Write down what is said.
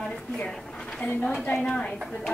Not appear, and anoint thine eyes with.